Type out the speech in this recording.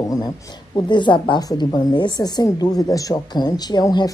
O desabafo de Vanessa é sem dúvida chocante e é um